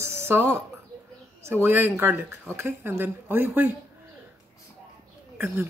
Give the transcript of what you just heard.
Salt, cebolla, and garlic, okay? And then, oh wait. And then